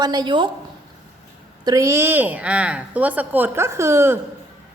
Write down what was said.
วรรณยุกต์ ตรี ตัวสะกดก็คือ